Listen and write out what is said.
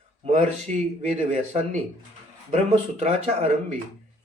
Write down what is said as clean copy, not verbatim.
महर्षी वेदव्यासांनी ब्रह्मसूत्राच्या आरंभी.